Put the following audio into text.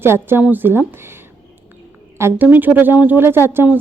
4 চামচ দিলাম, একদমই ছোটো চামচ বলে 4 চামচ।